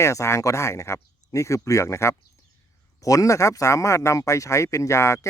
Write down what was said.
ซางก็ได้นะครับ นี่คือเปลือกนะครับ ผลนะครับสามารถนำไปใช้เป็นยาแก้